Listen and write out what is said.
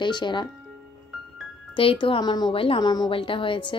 সেরা। তো এই তো আমার মোবাইলটা হয়েছে।